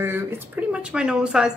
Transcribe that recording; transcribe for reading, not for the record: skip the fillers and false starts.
It's pretty much my normal size.